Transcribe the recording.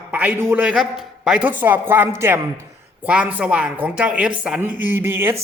ไปดูเลยครับ ไปทดสอบความแจ่มความสว่างของเจ้า Epson EBS.